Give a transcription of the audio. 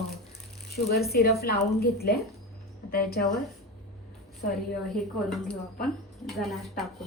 Sugar syrup लावून घेतले. आता याच्यावर, सॉरी, हे करून घेऊ आपण, गनाश टाकून.